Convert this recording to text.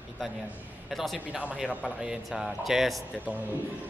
Kita niyo yan. Ito kasi pinakamahirap palakihin sa chest. Itong